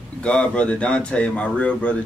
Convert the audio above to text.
God brother Dante and my real brother.